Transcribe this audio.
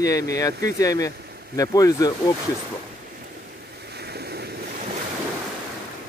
И открытиями для пользы общества.